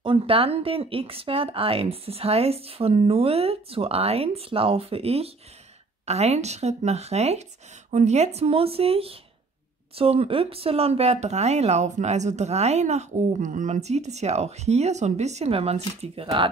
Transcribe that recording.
Und dann den x-Wert 1. Das heißt, von 0 zu 1 laufe ich einen Schritt nach rechts und jetzt muss ich zum y-Wert 3 laufen, also 3 nach oben. Und man sieht es ja auch hier so ein bisschen, wenn man sich die Gerade